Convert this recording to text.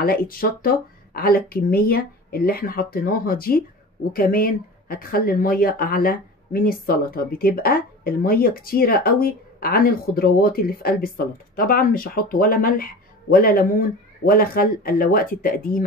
معلقة شطة على الكمية اللي إحنا حطيناها دي، وكمان هتخلي المية أعلى من السلطة، بتبقى المية كتيرة قوي عن الخضروات اللي في قلب السلطة. طبعا مش هحط ولا ملح ولا ليمون ولا خل الا وقت التقديم.